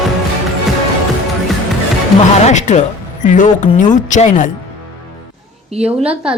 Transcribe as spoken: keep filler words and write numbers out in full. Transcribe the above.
Maharashtra Lok news channel. Yeola.